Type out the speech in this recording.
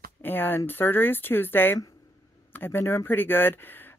And surgery is Tuesday. I've been doing pretty good.